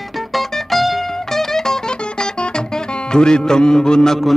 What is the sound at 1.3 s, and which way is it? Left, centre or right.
Music, centre.